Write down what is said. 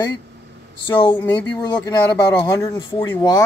So maybe we're looking at about 140 watts.